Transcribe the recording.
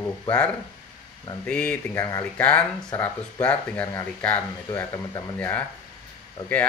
bar, nanti tinggal ngalikan, 100 bar tinggal ngalikan, itu ya teman-teman ya. Oke ya.